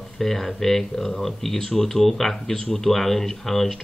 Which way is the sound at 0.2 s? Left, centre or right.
Centre.